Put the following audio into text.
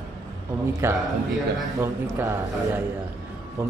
Om Ika. Om Ika. Om Ika, iya, iya. Om.